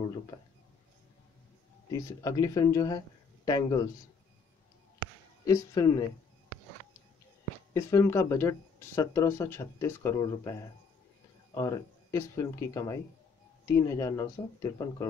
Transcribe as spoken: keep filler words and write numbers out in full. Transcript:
रुपए। तीसरी अगली फिल्म जो है टैंगल्स। इस फिल्म ने इस फिल्म का बजट सत्रह सौ छत्तीस करोड़ रुपए है और इस फिल्म की कमाई तीन हज़ार नौ सौ तिरपन करोड़।